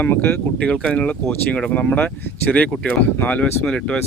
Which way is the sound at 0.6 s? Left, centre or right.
Centre.